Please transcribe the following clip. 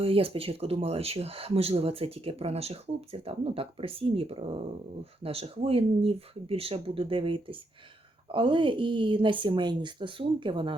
Я спочатку думала, що, можливо, це тільки про наших хлопців, там, ну так, про сім'ї, про наших воїнів більше буду дивитись. Але і на сімейні стосунки вона.